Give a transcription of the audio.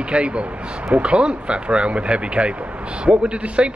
Cables, or can't faff around with heavy cables. What would a disabled